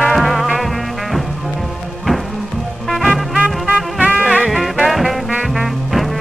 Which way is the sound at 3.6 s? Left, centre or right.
Right.